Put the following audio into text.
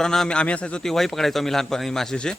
आम्ही असायचो तेव्हाही पकडायचो आम्ही लहानपणी मासेचे.